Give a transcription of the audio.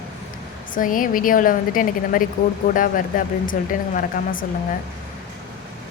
So ஏன் வீடியோவில் வந்துட்டு எனக்கு இந்த மாதிரி கோடு கோடாக வருது அப்படின்னு சொல்லிட்டு எனக்கு மறக்காமல் சொல்லுங்கள்.